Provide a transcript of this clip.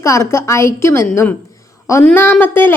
ക്കാർക്ക് അയക്കുമെന്നും ഒന്നാമത്തെ.